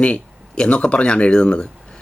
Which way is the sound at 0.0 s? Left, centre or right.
Left.